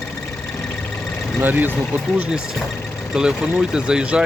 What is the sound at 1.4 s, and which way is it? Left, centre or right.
Speech, right.